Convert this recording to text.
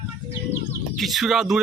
কিছুটা দূরে।